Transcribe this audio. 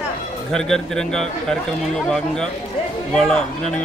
ఘర్ ఘర్ తిరంగా కార్యక్రమంలో భాగంగా ఇవాళ విజ్ఞాన.